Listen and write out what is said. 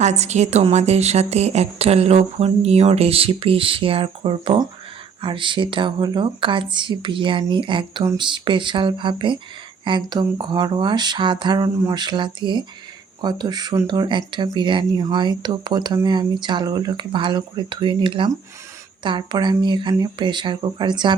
আজকে তোমাদের সাথে একটা লোভনীয় রেসিপি শেয়ার করব, আর সেটা হলো কাচ্চি বিরিয়ানি। একদম স্পেশালভাবে, একদম ঘরোয়া সাধারণ মশলা দিয়ে কত সুন্দর একটা বিরিয়ানি হয়। তো প্রথমে আমি চালগুলোকে ভালো করে ধুয়ে নিলাম। তারপর আমি এখানে প্রেশার কুকার।